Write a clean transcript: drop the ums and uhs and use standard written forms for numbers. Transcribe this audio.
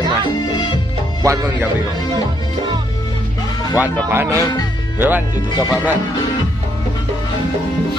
Mas. Kuat kon gawe kok. Kuat cobaan ayo. Wewan jadi coba, Bran.